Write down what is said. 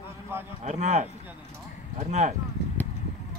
Ernest! Ernest!